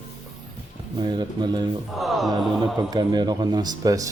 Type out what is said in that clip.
Mahirap malayo. Lalo na pagka meron ka ng special.